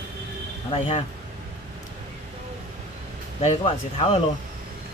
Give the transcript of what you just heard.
Ở đây ha. Đây các bạn sẽ tháo ra luôn.